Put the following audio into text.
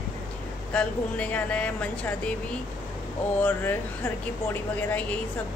कल घूमने जाना है मनसा देवी और हर की पौड़ी वगैरह, यही सब।